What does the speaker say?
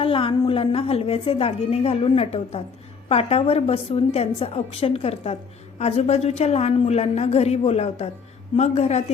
लहान मुलांना हलव्याचे दागिने घालून नटवतात. पाटावर बसवून त्यांचं औक्षण करतात. आजूबाजूच्या लहान मुलांना घरी बोलावतात. मग घरातील.